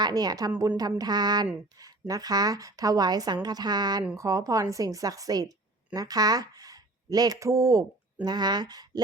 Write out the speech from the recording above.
เนี่ยทำบุญทำทานนะคะ ถวายสังฆทาน ขอพรสิ่งศักดิ์สิทธิ์นะคะ เลขธูปนะคะ